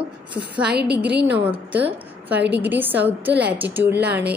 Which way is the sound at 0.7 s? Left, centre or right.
Right.